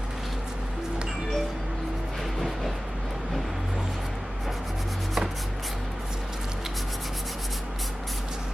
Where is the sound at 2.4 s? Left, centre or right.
Centre.